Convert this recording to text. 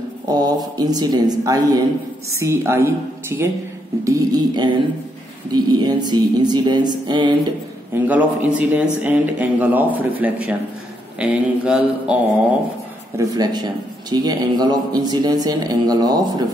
Of incidence, INCI, ठीक है, DENC, incidence and angle of incidence and angle of reflection, angle of reflection, ठीक है, angle of incidence and angle of reflection.